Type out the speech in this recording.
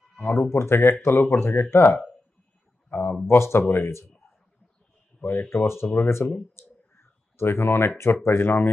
আমার উপর থেকে, একতলা উপর থেকে একটা বস্তা পড়ে গেছিল, একটা বস্তা পড়ে গেছিলো। তো এখানে অনেক চোট পাইছিলাম আমি।